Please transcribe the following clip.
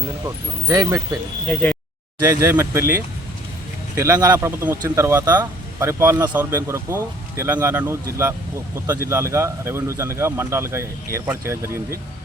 కోరుతున్నాం. జై మెట్పల్లి. జై జై మెట్పల్లి. తెలంగాణ ప్రభుత్వం వచ్చిన తర్వాత పరిపాలనా సౌలభ్యం కొరకు తెలంగాణను కొత్త జిల్లాలుగా, రెవెన్యూ డివిజన్లుగా, మండలాలుగా ఏర్పాటు చేయడం జరిగింది.